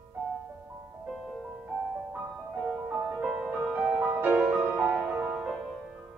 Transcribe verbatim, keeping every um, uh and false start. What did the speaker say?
(no speech)